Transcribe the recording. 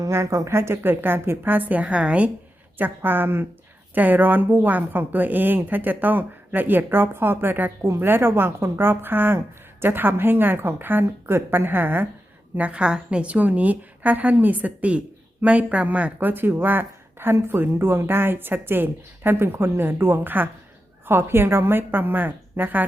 งานของท่านจะเกิดการผิดพลาดเสียหาย จากความใจร้อนวู่วามของตัวเอง ท่านจะต้องละเอียดรอบคอบและรัดกุมและระวังคนรอบข้าง จะทำให้งานของท่านเกิดปัญหานะคะ ในช่วงนี้ถ้าท่านมีสติไม่ประมาทก็ถือว่าท่านฝืนดวงได้ชัดเจน ท่านเป็นคนเหนือดวงค่ะ ขอเพียงเราไม่ประมาทนะคะ